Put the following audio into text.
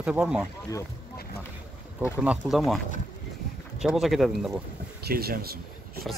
Bormi? Yo'q. Только naqd puldami? Necha bo'lsa ketadi endi bu? Kelishamiz.